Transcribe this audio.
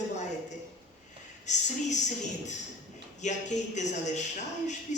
Свій слід, який ти залишаєш.